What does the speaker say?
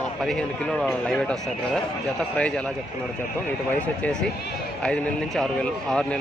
15 కిలోల live weight వస్తాయి brother. జత ప్రైజ్ ఎలా చెప్తున్నాడో చెప్తాం. వీటి వయసు వచ్చేసి 5 నెలల నుంచి 6 నెలలు.